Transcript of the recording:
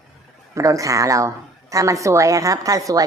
มาโดนขาเรา ถ้ามันซวยนะครับ ถ้าซวย